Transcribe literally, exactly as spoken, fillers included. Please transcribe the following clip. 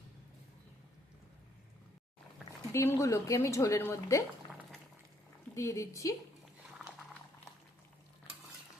ডিমগুলোকে আমি ঝোলের মধ্যে দিয়ে দিচ্ছি।